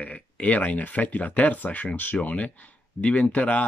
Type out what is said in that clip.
era in effetti la terza ascensione, diventerà